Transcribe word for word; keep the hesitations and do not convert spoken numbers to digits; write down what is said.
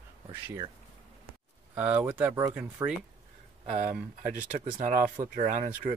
or shear. Uh, with that broken free, um, I just took this nut off, flipped it around, and screwed it.